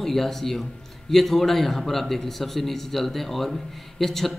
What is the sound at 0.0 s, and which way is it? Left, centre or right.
A man's voice, centre.